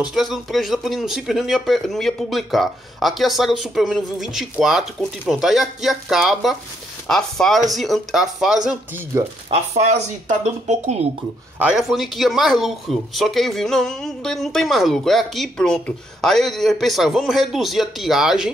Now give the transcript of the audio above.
Se tivesse dando prejuízo, a Panini simplesmente não ia publicar. Aqui a saga do Super-Homem no 24, com pronto. Aí aqui acaba a fase antiga. A fase tá dando pouco lucro. Aí a Panini queria mais lucro. Só que aí viu, não tem mais lucro. É aqui e pronto. Aí eles pensaram, vamos reduzir a tiragem.